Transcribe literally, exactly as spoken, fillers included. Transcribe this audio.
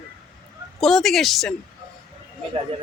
কোথা থেকে এসেছেন? আমি রাজা।